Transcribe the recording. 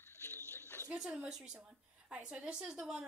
Let's go to the most recent one. Alright, so this is the one.